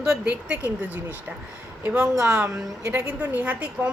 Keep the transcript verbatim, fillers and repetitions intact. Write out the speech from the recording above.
দেখতে কিন্তু জিনিসটা, এবং এটা কিন্তু নেহাতি কম।